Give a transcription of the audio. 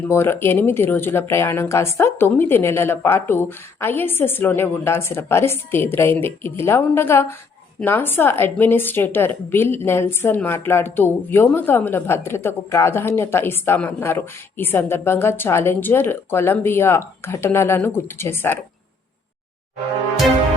Wilmore 8 రోజుల ప్రయాణం కాస్త 9 నెలల పాటు ఐఎస్ఎస్లోనే ఉండాల్సిన పరిస్థితి ఎదురైంది. ఇదిలా ఉండగా NASA administrator bill Nelson మాట్లాడుతూ వ్యోమగాముల భద్రతకు ప్రాధాన్యత ఇస్తామన్నారు. ఈ సందర్భంగా ఛాలెంజర్, కొలంబియా ఘటనలను గుర్తు చేశారు.